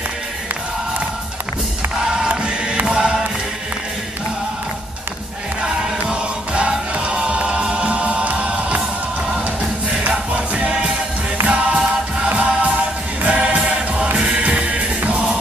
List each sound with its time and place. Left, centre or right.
2.2 s music: right
5.7 s music: centre
6.5 s music: right
10.3 s music: right